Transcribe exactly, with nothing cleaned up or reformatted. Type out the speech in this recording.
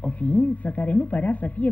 O ființă care nu părea să fie.